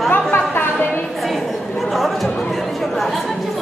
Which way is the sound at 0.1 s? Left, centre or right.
Left.